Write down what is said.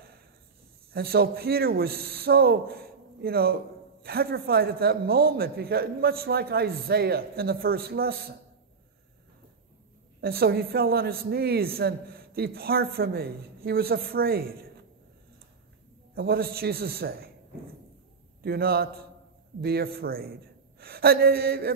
And so Peter was so, petrified at that moment, because much like Isaiah in the first lesson. And so he fell on his knees and depart from me. He was afraid. And what does Jesus say? Do not be afraid. And